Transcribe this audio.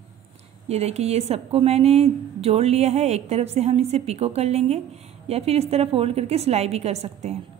ये देखिए, ये सबको मैंने जोड़ लिया है। एक तरफ से हम इसे पिको कर लेंगे या फिर इस तरह फोल्ड करके सिलाई भी कर सकते हैं।